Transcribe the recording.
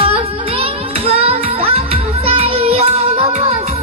First things first, Say yolumuz.